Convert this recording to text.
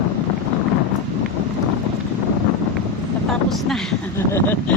Natapos na.